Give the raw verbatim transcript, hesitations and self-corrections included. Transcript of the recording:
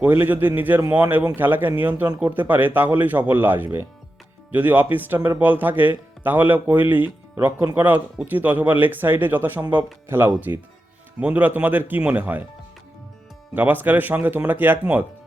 কোহলি যদি নিজের মন এবং খেলাকে নিয়ন্ত্রণ করতে পারে, তাহলেই সাফল্য আসবে। যদি অফ স্টাম্পের বল থাকে, তাহলে কোহলি রক্ষণ করা উচিত অথবা লেগ সাইডে যথাসম্ভব খেলা উচিত। বন্ধুরা, তোমাদের কি মনে হয়? গাভাস্কারের সঙ্গে তোমরা কি একমত?